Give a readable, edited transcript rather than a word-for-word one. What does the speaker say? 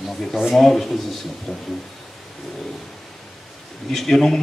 Não havia telemóveis, coisas assim. Portanto, isto, eu não.